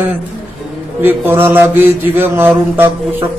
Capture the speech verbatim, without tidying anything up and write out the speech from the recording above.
मी कोणाला बी जिवे मारून टाकू शकतो.